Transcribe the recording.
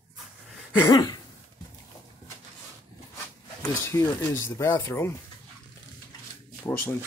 This here is the bathroom. Porcelain.